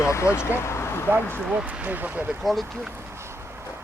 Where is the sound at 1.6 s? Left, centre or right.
Right.